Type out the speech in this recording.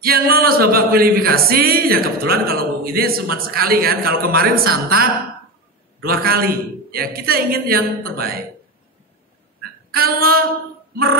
Yang lolos babak kualifikasi, ya kebetulan kalau ini cuma sekali kan, kalau kemarin santap dua kali. Ya, kita ingin yang terbaik. Nah, kalau